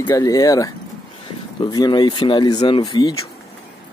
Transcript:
Galera, tô vindo aí finalizando o vídeo.